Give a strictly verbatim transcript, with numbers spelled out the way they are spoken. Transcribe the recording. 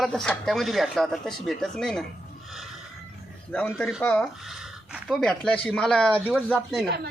तर सट्ट्यामध्ये भेटला होता, तशी भेटच नाही ना. जाऊन तरी पाहा, तो भेटल्याशी मला दिवस जात नाही ना.